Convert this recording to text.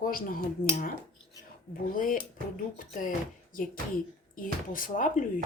Кожного дня були продукти, які і послаблюють.